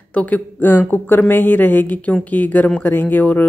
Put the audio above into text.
तो कुकर में ही रहेगी क्योंकि गर्म करेंगे और।